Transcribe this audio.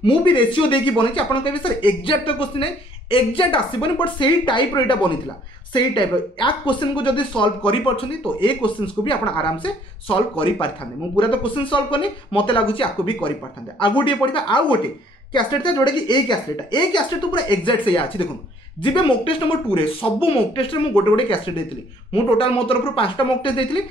ମୁଁ ବି ରେସିଓ ଦେଇକି ବନେଇଛି। ଆପଣ କହିବେ, ସାର୍, ଏକ୍ଜାକ୍ଟ ତ କୋଶ୍ଚିନ୍ ନାହିଁ। ଏକ୍ଜାକ୍ଟ ଆସିବନି, ବଟ୍ ସେଇ ଟାଇପ୍ର ଏଇଟା ବନିଥିଲା, ସେଇ ଟାଇପ୍ର। ୟା କ୍ୱେଶ୍ଚିନ୍କୁ ଯଦି ସଲ୍ଭ କରିପାରୁଛନ୍ତି, ତ ଏ କ୍ୱେଶ୍ଚିନ୍ସକୁ ବି ଆପଣ ଆରାମସେ ସଲ୍ଭ କରିପାରିଥାନ୍ତେ। ମୁଁ ପୁରା ତ କ୍ୱେଶ୍ଚିନ୍ ସଲ୍ଭ କରିନି, ମୋତେ ଲାଗୁଛି ଆକୁ ବି କରିପାରିଥାନ୍ତେ। ଆଉ ଗୋଟିଏ ପଢ଼ିବା, ଆଉ ଗୋଟେ କ୍ୟାସଲେଟ୍ ଥିଲା, ଯେଉଁଟାକି ଏଇ କ୍ୟାସଲେଟ୍ଟା। ଏଇ କ୍ୟାସଲେଟ୍ ତ ପୁରା ଏକ୍ଜାକ୍ଟ ସେଇଆ ଅଛି। ଦେଖନ୍ତୁ, ଯିବେ mock test number 2ରେ, ସବୁ ମୋକ୍ ଟେଷ୍ଟରେ ମୁଁ ଗୋଟେ ଗୋଟେ କ୍ୟାସଲେଟ୍ ଦେଇଥିଲି। ମୁଁ ଟୋଟାଲ ମୋ ତରଫରୁ 5ଟା ମୋକ୍ ଟେଷ୍ଟ ଦେଇଥିଲି।